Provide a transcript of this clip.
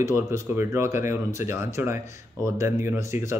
तौर पे उसको विड्रॉ करें और उनसे जान छुड़ाएं और then university के साथ।